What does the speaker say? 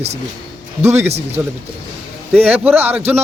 গেছি, ডুবে গেছি জলের ভিতরে। তো এরপরে আরেকজন।